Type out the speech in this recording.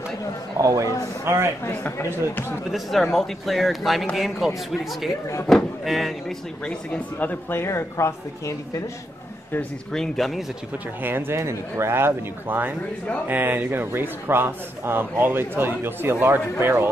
Always. All right. But this is our multiplayer climbing game called Sweet Escape. And you basically race against the other player across the candy finish. There's these green gummies that you put your hands in and you grab and you climb. And you're going to race across all the way till you'll see a large barrel.